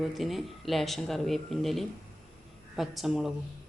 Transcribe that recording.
ത്തിന് ലേശം കറിവേപ്പിന്റെ ഇലയും പച്ചമുളകും.